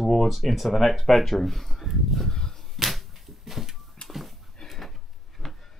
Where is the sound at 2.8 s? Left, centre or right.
Centre.